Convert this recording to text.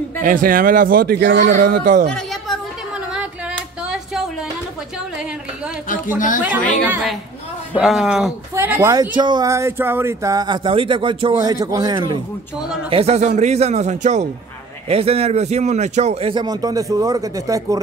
Enséñame la foto y quiero verlo redondo todo. Pero ya por último, nomás aclarar, todo es show. Lo de Nano fue show, lo de Henry yo es show. Porque fuera no hay nada. Ah, ¿cuál show has hecho ahorita? Hasta ahorita, ¿cuál show has hecho con Henry? Esa sonrisa no son show. Ese nerviosismo no es show. Ese montón de sudor que te está escurriendo.